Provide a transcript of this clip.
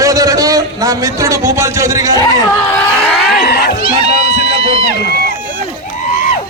సోదరుడు, నా మిత్రుడు భూపాల్ చౌదరి గారిని మాట్లాడాల్సిందిగా కోరుకుంటున్నాను.